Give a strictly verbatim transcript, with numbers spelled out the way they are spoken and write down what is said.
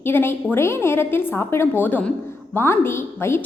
இதனை ஒரே நேரத்தில் சாப்பிடும் போதும் வாந்தி, வயிற்று.